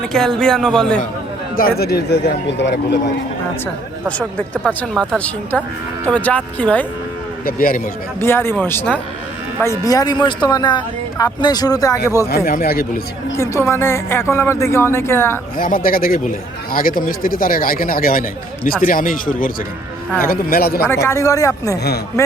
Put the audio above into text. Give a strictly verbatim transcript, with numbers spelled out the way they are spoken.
অনেকে অ্যালবিয়ানো বলে। যার যেটি যে যেরকম বলতে পারে বলে ভাই। আচ্ছা দর্শক দেখতে পাচ্ছেন মাথার শিংটা। তবে জাত কি ভাই? এটা বিহারি মোষ ভাই। বিহারি মহিষ না ভাই? বিহারি মহিষ তো মানে আপনি শুরুতে আগে বলতেন। আমি আমি আগে বলেছি, কিন্তু মানে এখন আবার দেখি অনেকে হ্যাঁ, আমার দেখা দেখেই বলে। আগে তো মিস্ত্রি তার এখানে আগে হয় নাই, মিস্ত্রি আমি শুরু করেছি এখানে। হ্যাঁ। এখন তো মেলা জন মানে কারিগরই আপনি। হ্যাঁ।